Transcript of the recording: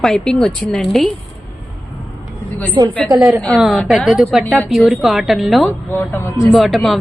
Piping వచ్చిందండి. ఇదిగో ఇది పెద్ద సెల్ఫ్ కలర్ చున్నీ అన్నమాట. పెద్ద దుపట్టా, ప్యూర్ కాటన్ లో. బాటమ్. బాటమ్.